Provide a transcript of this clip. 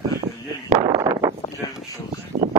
Kaliteli yeni gidermiş olacak.